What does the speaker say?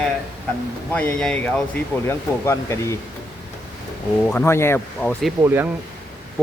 คันห้อยใหญ่ๆก็เอาสีโปเหลืองโปก่อนก็ดี โอ้คันห้อยใหญ่เอาสีโปเหลือง